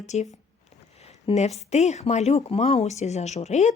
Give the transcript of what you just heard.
Не встиг малюк Маусі зажуритися.